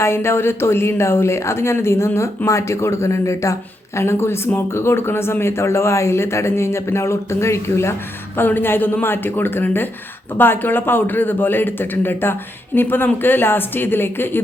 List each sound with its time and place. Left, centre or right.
0.0 s speech: left
8.4 s speech: left